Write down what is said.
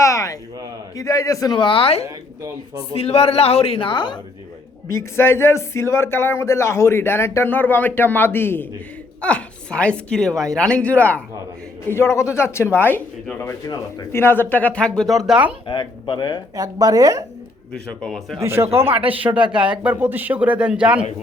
জি ভাই। কি দেয় ভাই? একদম। সিলভার লাহোরি না? জি ভাই। বিগ সাইজের সিলভার কালারের মধ্যে লাহোরি, ডানেরটা নর, বামেরটা মাদি। আহ, সাইজ কি রে ভাই, রানিং জোড়া। হ্যাঁ, রানিং। এই জোড়া কত যাচ্ছেন ভাই? এই জোড়াটা ভাই 3000 টাকা। 3000 টাকা থাকবে দরদাম। একবারে একবারে 200 কম আছে। 200 কম, 2800 টাকা। একবার 2500 করে দেন যান। ভাই।